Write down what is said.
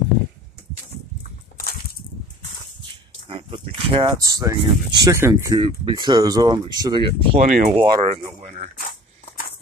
I put the cat's thing in the chicken coop because I want to make sure they get plenty of water in the winter.